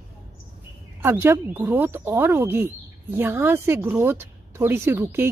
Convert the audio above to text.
अब जब ग्रोथ और होगी, यहाँ से ग्रोथ थोड़ी सी रुकेगी।